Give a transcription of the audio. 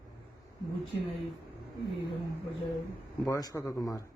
বুঝছি না এইরকম পর্যায়ে। বয়স কত তোমার?